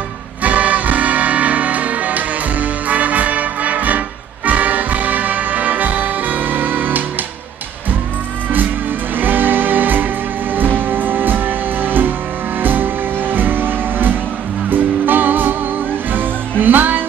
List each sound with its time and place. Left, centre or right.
0.4 s music: right
9.2 s music: right